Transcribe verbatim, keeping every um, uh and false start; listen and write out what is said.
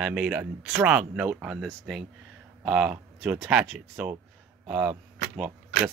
I made a strong note on this thing uh, to attach it. So, uh, well, just.